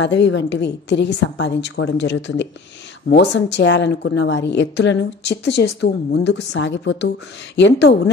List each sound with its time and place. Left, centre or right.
0.0 s a woman's voice: left